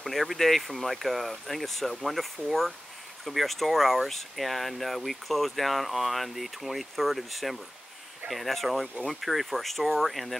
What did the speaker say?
Every day from like I think it's 1 to 4. It's going to be our store hours, and we close down on the 23rd of December. And that's our only one period for our store, and then